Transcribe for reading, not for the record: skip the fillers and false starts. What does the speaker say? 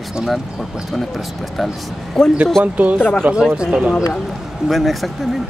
Personal por cuestiones presupuestales. ¿De cuántos trabajadores estamos hablando? Bueno, exactamente.